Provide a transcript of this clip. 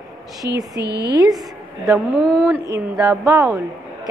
She sees the moon in the bowl.